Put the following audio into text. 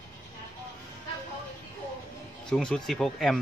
สูงสุด 16 แอมป์